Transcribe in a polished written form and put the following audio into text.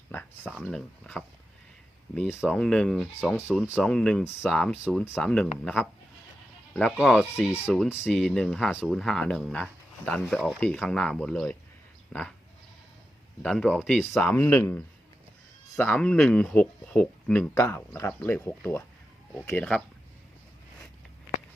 นะ31นะครับ มี 21 20 21 30 31 นะครับ แล้วก็ 40 41 50 51 นะ ดันไปออกที่ข้างหน้าหมดเลยนะ ดันไปออกที่ 31 316619 นะครับ เลข 6 ตัว โอเคนะครับ